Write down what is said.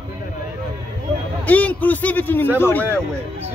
Inclusivity ni mzuri. Wewe.